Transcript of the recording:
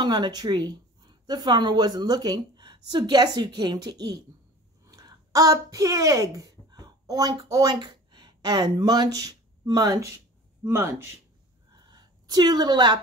On a tree. The farmer wasn't looking, so guess who came to eat? A pig! Oink, oink, and munch, munch, munch. Two little apples.